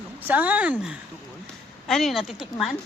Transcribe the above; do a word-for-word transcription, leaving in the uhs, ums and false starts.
Saan? Ano yun, natitikman?